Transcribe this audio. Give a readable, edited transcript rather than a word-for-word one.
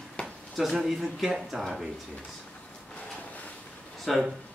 Doesn't even get diabetes. So